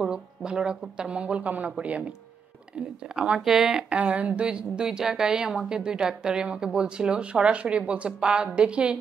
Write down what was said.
করুক, ভালো রাখুক, তার মঙ্গল কামনা করি আমি। আমাকে দুই জায়গায় আমাকে দুই ডাক্তারই আমাকে বলছিল, সরাসরি বলছে, পা দেখেই।